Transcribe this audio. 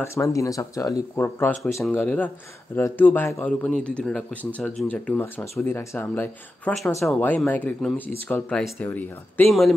मार्क्समा पनि दिन सक्छ अलिक क्रस क्वेसन गरेर। र त्यो बाहेक अरू पनि दुई तिनवटा क्वेसन छ जुन चाहिँ 2 मार्क्समा सोधिरहेको छ हामीलाई। फर्स्टमा छ, why microeconomics is called price theory? त्यही मैले।